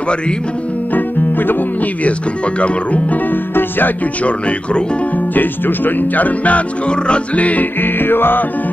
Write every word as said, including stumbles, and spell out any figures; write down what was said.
Говорим мы двум невесткам по ковру, зятю черную икру, тестю что-нибудь армянского разлива.